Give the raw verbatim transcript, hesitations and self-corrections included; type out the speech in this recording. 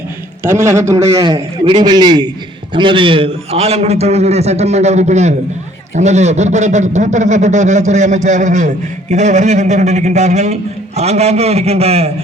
தமிழகத்தினுடைய விடிவெள்ளி நமது ஆலங்குடி தொகுதியுடைய சட்டமன்ற உறுப்பினர் நமது பிற்படுத்தப்பட்ட பிற்படுத்தப்பட்டோர் நலத்துறை அமைச்சர் அவர்கள் இதை வருகை தந்து கொண்டிருக்கின்றார்கள். ஆங்காங்கே இருக்கின்ற.